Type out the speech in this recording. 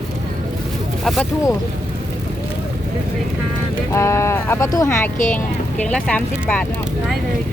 เอาปลาทู เอาปลาทูหาเก่งเก่งละ30 บาทเนาะ ได้เลย